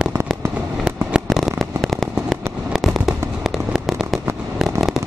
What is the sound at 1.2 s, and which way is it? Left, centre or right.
Fireworks, centre.